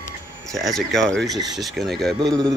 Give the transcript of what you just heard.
So as it goes, it's just going to go.